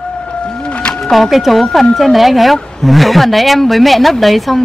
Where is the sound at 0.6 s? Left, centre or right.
Left.